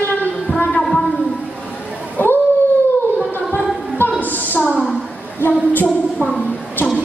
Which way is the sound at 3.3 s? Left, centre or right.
Left.